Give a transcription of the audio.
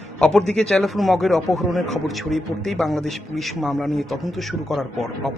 অপরদিকে চেলাফুর মগের অপহরণের খবর ছড়িয়ে পড়তেই বাংলাদেশ পুলিশ মামলা নিয়ে তদন্ত শুরু করার পর।